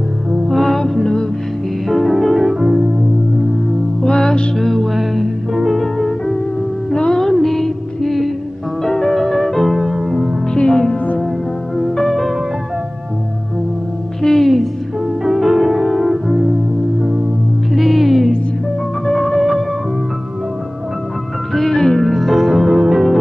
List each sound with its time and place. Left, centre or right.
0.5 s music: centre
4.0 s music: centre
4.6 s music: centre
5.8 s music: centre
10.5 s music: centre
11.2 s music: centre
14.2 s music: centre
15.0 s music: centre
17.7 s music: centre
21.5 s music: centre